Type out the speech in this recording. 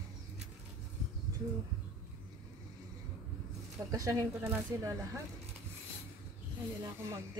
2. Pagkasyahin ko na lang sila lahat. Hindi na ako mag